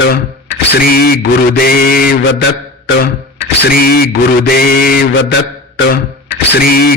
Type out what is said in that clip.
Shri Gurudev Datta, Shri Gurudev Datta, Shri.